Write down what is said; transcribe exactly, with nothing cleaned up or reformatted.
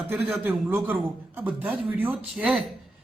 જાતે ને જાતે હુમલો કરવો, આ બધા જ વિડીયો છે.